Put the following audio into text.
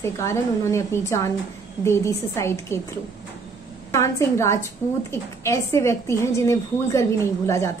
के कारण उन्होंने अपनी जान दे दी सुसाइड के थ्रू। सुशांत सिंह राजपूत एक ऐसे व्यक्ति हैं जिन्हें भूल कर भी नहीं भूला जाता।